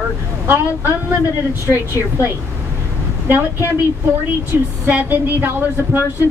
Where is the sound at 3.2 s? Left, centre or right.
Right.